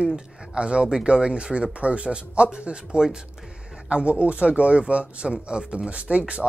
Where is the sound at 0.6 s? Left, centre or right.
Right.